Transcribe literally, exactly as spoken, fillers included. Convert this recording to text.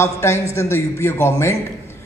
Half times than the U P A government.